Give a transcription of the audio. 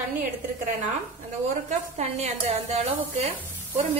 தண்ணி எடுத்திருக்கிறேன்னா அந்த 1 கப் தண்ணி அந்த அளவுக்கு ஒரு